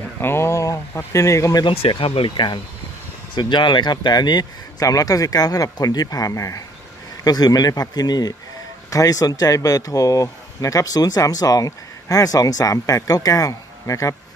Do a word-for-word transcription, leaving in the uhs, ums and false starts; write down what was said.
อ๋อ พักที่นี่ก็ไม่ต้องเสียค่าบริการ สุดยอดเลยครับ แต่อันนี้ สามร้อยเก้าสิบเก้าสำหรับคนที่พามา ก็คือไม่ได้พักที่นี่ ใครสนใจเบอร์โทรนะครับ ศูนย์ สาม สอง ห้า สอง สาม แปด เก้า เก้า นะครับ